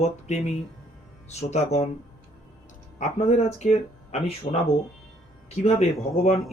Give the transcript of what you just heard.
প্রেমী শ্রোতাগণ, আপনাদের আজকে আমি শোনাবো কিভাবে ভগবান।